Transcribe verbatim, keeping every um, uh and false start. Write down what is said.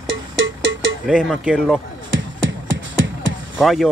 Lehmänkello, Kajo.